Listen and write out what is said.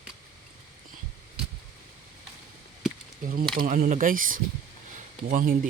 Pero mukhang ano na guys. Mukhang hindi.